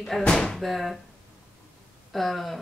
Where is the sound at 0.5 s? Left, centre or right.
Centre.